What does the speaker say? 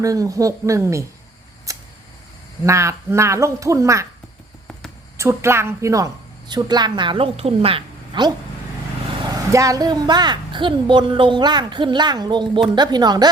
9161 นี่ น่าลงทุนมาก ชุดล่างพี่น้อง ชุดล่างน่าลงทุนมาก เอา อย่าลืมว่าขึ้นบนลงล่าง ขึ้นล่างลงบนเด้อพี่น้องเด้อ